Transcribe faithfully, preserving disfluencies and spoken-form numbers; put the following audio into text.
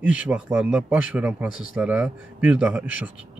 ilk vaxtlarında baş verən proseslərə bir daha işıq tutdu.